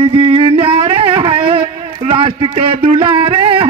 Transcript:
जी न्यारे हैं, राष्ट्र के दुलारे।